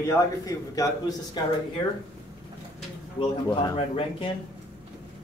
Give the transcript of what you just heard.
Radiography, we've got, who's this guy right here? Wilhelm Conrad Röntgen.